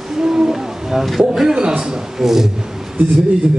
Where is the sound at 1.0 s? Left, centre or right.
Centre.